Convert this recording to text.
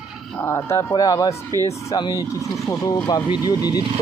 তারপরে আবার স্পেস, আমি কিছু ফটো বা ভিডিও ডিলিট।